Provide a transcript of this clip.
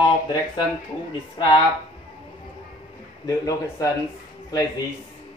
Of direction to describe the locations, places.